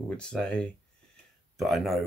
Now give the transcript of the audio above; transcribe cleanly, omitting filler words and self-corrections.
Would say, but I know